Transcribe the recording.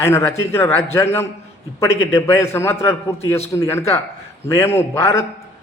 ఆయన రచించిన రాజ్యాంగం ఇప్పటికీ 75 సంవత్సరాలు పూర్తి చేసుకుంది కనుక మేము భారత్.